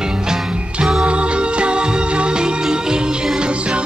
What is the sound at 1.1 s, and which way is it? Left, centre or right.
Music, right.